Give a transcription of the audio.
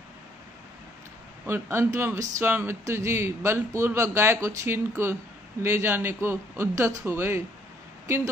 और अंत में विश्वामित्र जी बलपूर्वक गाय को छीन कर ले जाने को उद्धत हो गए, किंतु।